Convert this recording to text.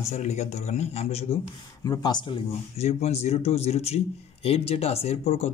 আনসারে লেখার দরকার নেই, আমরা শুধু পাঁচটা লিখবো। 0.02038 যেটা আছে, এরপর কত?